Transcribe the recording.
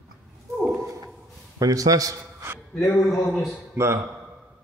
Понеслась? Левый угол вниз. Да.